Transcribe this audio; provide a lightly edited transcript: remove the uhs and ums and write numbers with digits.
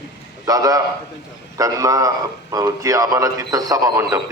दादा त्यांना की आम्हाला तिथं सभा मंडप.